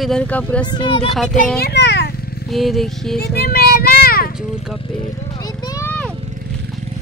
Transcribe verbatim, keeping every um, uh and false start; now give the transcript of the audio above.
इधर का पूरा सीन दिखाते हैं। ये देखिए खजूर का पेड़।